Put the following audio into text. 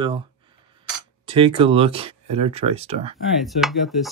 Take a look at our TriStar. All right, so I've got this